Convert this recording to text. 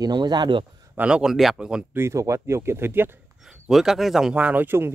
Thì nó mới ra được, và nó còn đẹp còn tùy thuộc vào điều kiện thời tiết. Với các cái dòng hoa nói chung.